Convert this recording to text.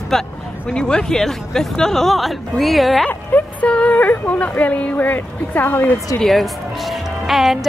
But when you work here, like, that's not a lot. We are at Pixar. Well, not really. We're at Pixar Hollywood Studios. And